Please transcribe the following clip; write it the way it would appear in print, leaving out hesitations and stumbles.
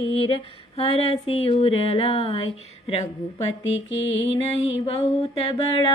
हरसि उर लाए। रघुपति की नहीं बहुत बड़ा।